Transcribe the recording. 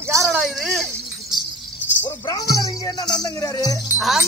யாரடா இது? ஒரு பிராமணர் இங்க என்ன நடந்துங்கிறாரு?